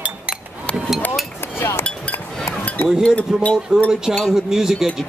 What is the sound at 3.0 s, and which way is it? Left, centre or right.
Speech, left.